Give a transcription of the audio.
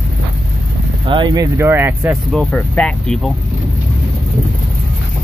Well, you made the door accessible for fat people.